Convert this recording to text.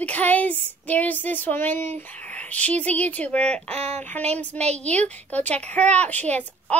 Because there's this woman, she's a YouTuber, her name's Mayou. Go check her out. She has